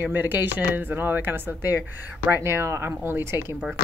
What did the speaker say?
Your medications and all that kind of stuff there. Right now, I'm only taking birth